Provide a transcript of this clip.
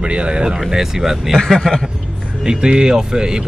बढ़िया लग रहा है, ऐसी बात नहीं है। एक तो ये ऑफिस, ये।